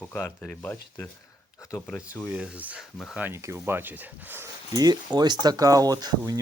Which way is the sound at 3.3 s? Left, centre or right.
Right.